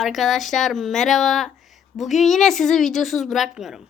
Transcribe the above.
Arkadaşlar merhaba. Bugün yine sizi videosuz bırakmıyorum.